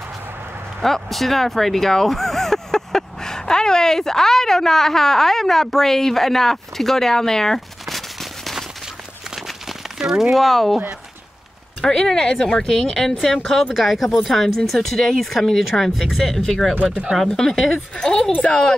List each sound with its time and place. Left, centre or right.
0.7 s speech: centre
7.8 s firecracker: centre
9.3 s crumpling: centre
10.3 s speech: centre
11.8 s speech: centre
13.7 s speech: centre
17.3 s speech: centre